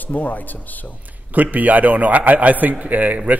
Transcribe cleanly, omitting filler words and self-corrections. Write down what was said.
More items. So could be, I don't know. I think Red